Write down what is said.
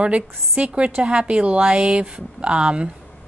Nordic Secret to Happy Life.